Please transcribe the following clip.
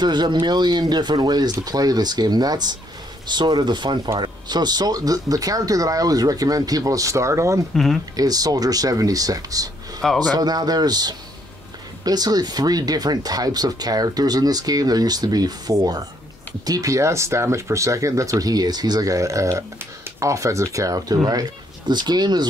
There's a million different ways to play this game. That's sort of the fun part. So the character that I always recommend people to start on is Soldier 76. Oh, okay. So now there's basically three different types of characters in this game. There used to be four. DPS, damage per second, that's what he is. He's like a offensive character, right? This game is